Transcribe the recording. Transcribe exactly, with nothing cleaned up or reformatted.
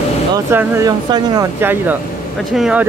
然后三是用三进港嘉义的，那千一二。